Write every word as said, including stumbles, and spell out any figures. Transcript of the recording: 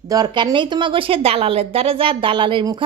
দরকার নেই তোমাকে সে দালালের দ্বারা যা, দালালের মুখা।